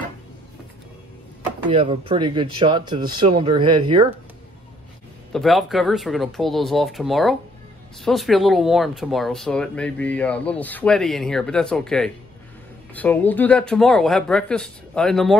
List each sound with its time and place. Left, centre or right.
1.7 s speech: centre
5.3 s speech: centre